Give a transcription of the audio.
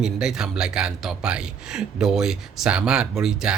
มินได้ทำรายการต่อไป โดยสามารถบริจาค